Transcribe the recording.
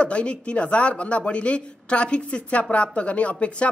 दैनिक 3000 भन्दा बढीले ट्राफिक शिक्षा प्राप्त गर्ने अपेक्षा।